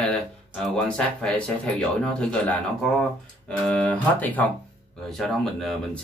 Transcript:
Quan sát, phải sẽ theo dõi nó thử coi là nó có hết hay không, rồi sau đó mình.